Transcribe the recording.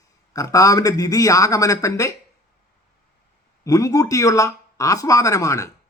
കർത്താവിന്റെ ദ്വിതീയാഗമനത്തിന്റെ മുൻകൂട്ടിയുള്ള ആസ്വാദനമാണ്.